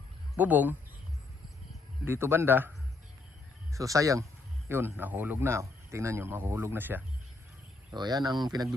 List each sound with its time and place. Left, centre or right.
0.3 s speech: centre
2.0 s speech: centre